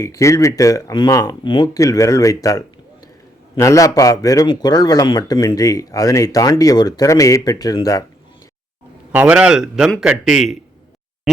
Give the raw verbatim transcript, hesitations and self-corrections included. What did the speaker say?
கீழ்விட்டு அம்மா மூக்கில் விரல் வைத்தாள். நல்லாப்பா வெறும் குரல் வளம் மட்டுமின்றி அதனை தாண்டிய ஒரு திறமையை பெற்றிருந்தார். அவரால் தம் கட்டி.